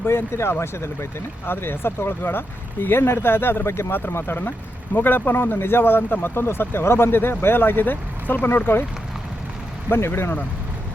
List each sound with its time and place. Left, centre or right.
0.0 s speech: left
4.2 s speech: left
9.9 s speech: left